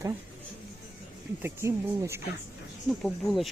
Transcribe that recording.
Такі булочки. Ну, по булочкам.